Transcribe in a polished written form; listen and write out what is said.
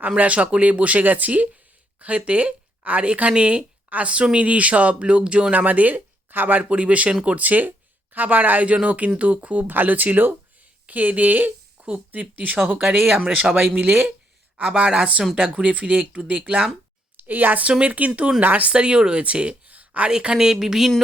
আমরা সকলে বসে গেছি খেতে। আর এখানে আশ্রমেরই সব লোকজন আমাদের খাবার পরিবেশন করছে। খাবার আয়োজনও কিন্তু খুব ভালো ছিল। খেয়ে দেয়ে খুব তৃপ্তি সহকারে আমরা সবাই মিলে আবার আশ্রমটা ঘুরে ফিরে একটু দেখলাম। এই আশ্রমের কিন্তু নার্সারিও রয়েছে, আর এখানে বিভিন্ন।